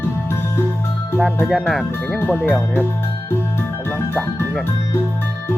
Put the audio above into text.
ลานพญานาคนี่ก็ยังบ่แล้วนะครับ กำลังสร้างคือกัน